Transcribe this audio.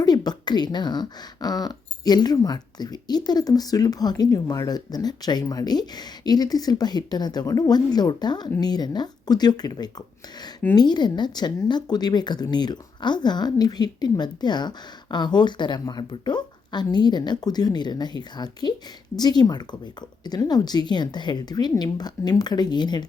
ನೋಡಿ, ಬಕ್ರಿನ ಎಲ್ಲರೂ ಮಾಡ್ತೀವಿ. ಈ ಥರ ತುಂಬ ಸುಲಭವಾಗಿ ನೀವು ಮಾಡೋದನ್ನು ಟ್ರೈ ಮಾಡಿ. ಈ ರೀತಿ ಸ್ವಲ್ಪ ಹಿಟ್ಟನ್ನು ತೊಗೊಂಡು ಒಂದು ಲೋಟ ನೀರನ್ನು ಕುದಿಯೋಕ್ಕಿಡಬೇಕು. ನೀರನ್ನು ಚೆನ್ನಾಗಿ ಕುದಿಬೇಕದು ನೀರು. ಆಗ ನೀವು ಹಿಟ್ಟಿನ ಮಧ್ಯ ಹೋಲ್ ಥರ ಮಾಡಿಬಿಟ್ಟು ಆ ನೀರನ್ನು, ಕುದಿಯೋ ನೀರನ್ನು ಹೀಗೆ ಹಾಕಿ ಜಿಗಿ ಮಾಡ್ಕೋಬೇಕು. ಇದನ್ನು ನಾವು ಜಿಗಿ ಅಂತ ಹೇಳ್ತೀವಿ. ನಿಮ್ಮ ಕಡೆ ಏನು ಹೇಳ್ತೀವಿ?